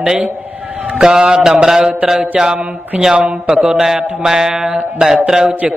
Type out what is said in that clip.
នេះក៏តម្រូវត្រូវចំខ្ញុំប្រគុណអាត្មាដែលត្រូវជា។